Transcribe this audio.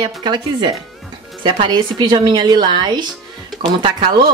Época que ela quiser. Separei esse pijaminha lilás. Como tá calor,